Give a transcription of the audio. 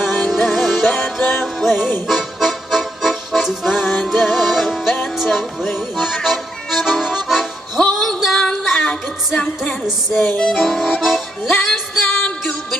Find a better way. To find a better way. Hold on, I got something to say. Last time you've been